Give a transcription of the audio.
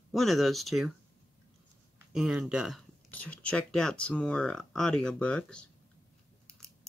One of those two. And checked out some more audiobooks.